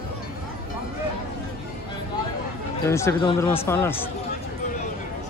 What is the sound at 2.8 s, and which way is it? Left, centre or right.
Speech, centre.